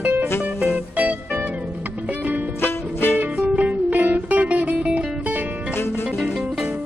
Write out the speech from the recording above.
(no speech)